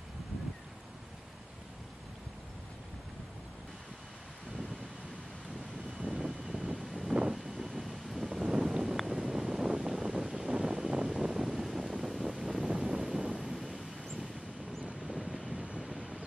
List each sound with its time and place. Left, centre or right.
5.9 s wind noise: centre
9.1 s vehicle: centre
9.8 s a sound: centre
12.6 s wind noise: centre
14.9 s vehicle: right